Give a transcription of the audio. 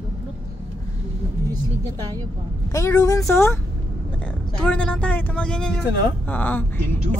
Mislead niya tayo pa. Ay, yung ruins, oh. Tour na lang tayo. Ito, mga ganyan yung Dito na? Oo. In